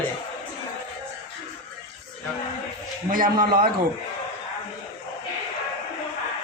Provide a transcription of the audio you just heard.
มายำนอนร้อยกู